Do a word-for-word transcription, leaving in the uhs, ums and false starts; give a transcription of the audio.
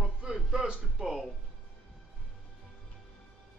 Thing, basketball.